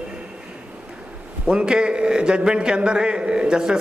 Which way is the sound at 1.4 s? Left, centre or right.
Centre.